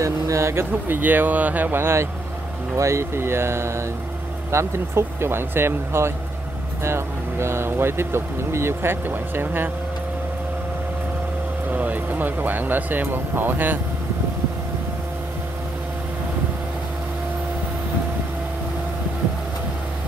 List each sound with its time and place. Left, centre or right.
0.0 s speech: right
11.7 s speech: right